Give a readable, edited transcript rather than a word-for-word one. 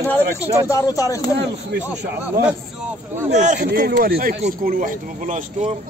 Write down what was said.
نهار الخميس إن شاء الله. الله يرحم لكم الوالدين. غيكون كل واحد في بلاصتو.